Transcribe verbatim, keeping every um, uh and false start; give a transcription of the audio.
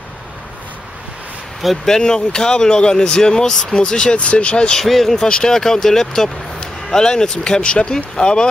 Weil Ben noch ein Kabel organisieren muss, muss ich jetzt den scheiß schweren Verstärker und den Laptop alleine zum Camp schleppen. Aber